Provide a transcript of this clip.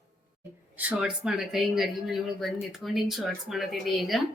Shorts ಮಾಡಕ್ಕೆ ಹಿಂಗೆ ಅಡ್ಗೆ ಮನೆ ಒಳಗೆ ಬಂದು ನಿಂತ್ಕೊಂಡು ಹಿಂಗೆ ಶಾರ್ಟ್ಸ್ ಮಾಡತ್ತಿದ್ದೆ ಈಗ.